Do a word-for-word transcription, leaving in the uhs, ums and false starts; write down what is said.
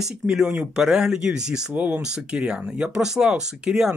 Десять мільйонів переглядів зі словом Сокиряни. Я прослав Сокиряни.